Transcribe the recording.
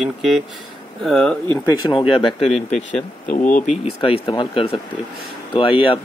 जिनके इन्फेक्शन हो गया, बैक्टीरियल इन्फेक्शन, तो वो भी इसका इस्तेमाल कर सकते हैं। तो आइए आप।